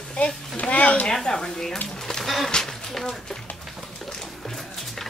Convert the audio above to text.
It's You don't have that one, do you? No.